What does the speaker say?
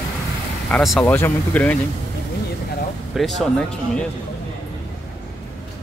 Cara, essa loja é muito grande, hein? É bonita, cara. Impressionante mesmo.